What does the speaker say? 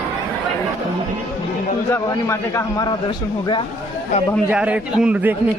तुलजा भवानी माता का हमारा दर्शन हो गया। अब हम जा रहे हैं कुंड देखने।